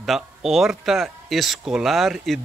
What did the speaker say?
Da Horta Escolar e